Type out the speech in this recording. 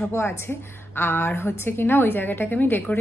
আছে। আর হচ্ছে কিনা ওই জায়গাটাকে আমি ডেকোরেট।